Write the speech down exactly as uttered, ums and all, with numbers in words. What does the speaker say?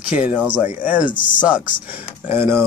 Kid, and I was like, that sucks. And um,